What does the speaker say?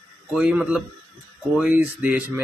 कोई मतलब कोई इस देश में।